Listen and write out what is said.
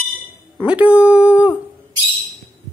Mithu.